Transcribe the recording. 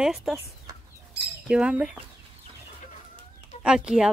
Estas. Aquí van, ve. Aquí.